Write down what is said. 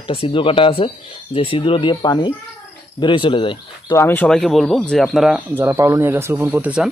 একটা ছিদ্র কাটা আছে, যে ছিদ্র দিয়ে পানি বেরোয় চলে যায়। তো আমি সবাইকে বলবো যে আপনারা যারা পাউলোনিয়া গাছ রোপণ করতে চান।